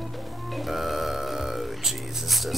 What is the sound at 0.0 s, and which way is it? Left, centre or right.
Speech, centre.